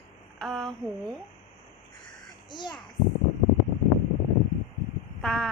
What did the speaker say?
หู Ears. ตา